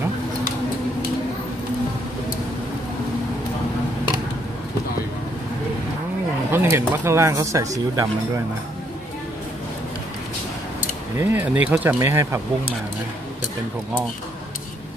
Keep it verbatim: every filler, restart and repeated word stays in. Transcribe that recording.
เพิ่งเห็นว่าข้างล่างเขาใส่ซีอิ๊วดำมันด้วยนะ เอ๊ะอันนี้เขาจะไม่ให้ผักบุ้งมานะ จะเป็นถั่วงอก